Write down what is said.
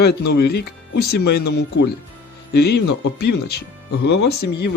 Новий рік у сімейному колі. Рівно опівночі глава сім'ї.